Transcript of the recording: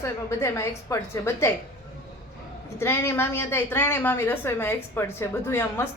રસોઈમાં બધામાં એક્સપર્ટ છે બધાય. ત્રણેય મામી હતા, એ ત્રણેય મામી રસોઈમાં એક્સપર્ટ છે. બધું આમ મસ્ત.